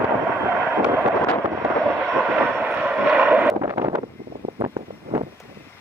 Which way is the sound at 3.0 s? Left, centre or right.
Centre.